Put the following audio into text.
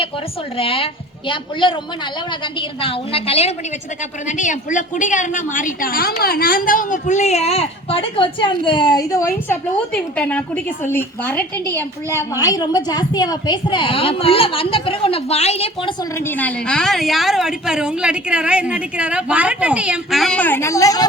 குறை சொல்ற? என் புள்ள ரொம்ப நல்லவனா தாண்டி இருந்தான். உன்னை கல்யாணம் பண்ணி வச்சதுக்கு அப்புறம் தாண்டி என் புள்ள குடிகாரனா மாறிட்டான். ஆமா, நான் தான் உங்க புள்ளைய படுக்க வச்சு அந்த இத ஒயின் ஷாப்ல ஊத்தி விட்டேன் நான் குடிக்க சொல்லி. வரட்டுண்டி என் புள்ள, வாய் ரொம்ப ஜாஸ்தியாவா பேசுற? என் புள்ள வந்த பிறகு உன்னை வாயிலே போட சொல்றேன்டி நானு. யாரு அடிப்பாரு? உங்களை அடிக்கிறாரா என்ன அடிக்கிறாரா? வரட்டும்டி என் புள்ள. ஆமா, நல்லா.